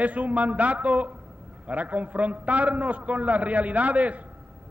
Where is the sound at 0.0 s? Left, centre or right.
Right.